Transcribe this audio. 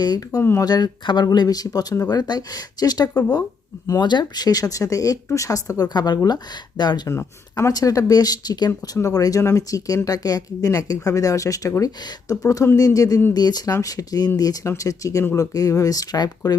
এরকম মজার খাবারগুলো বেশি পছন্দ করে, তাই চেষ্টা করব মজার সেই সাথে সাথে একটু স্বাস্থ্যকর খাবারগুলো দেওয়ার জন্য। আমার ছেলেটা বেশ চিকেন পছন্দ করে, এই জন্য আমি চিকেনটাকে এক এক দিন এক একভাবে দেওয়ার চেষ্টা করি। তো প্রথম দিন যেদিন দিয়েছিলাম সেদিন দিয়েছিলাম সে চিকেনগুলোকে এইভাবে স্ট্রাইপ করে।